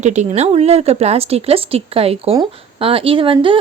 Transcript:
விட்டுட்டிங்கன்னா உள்ளே இருக்க பிளாஸ்டிக்கில் ஸ்டிக் ஆகிக்கும். இது வந்து.